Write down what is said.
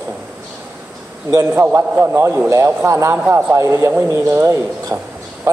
เงินเข้าวัดก็น้อยอยู่แล้วค่าน้ำค่าไฟเรายังไม่มีเลย ครับ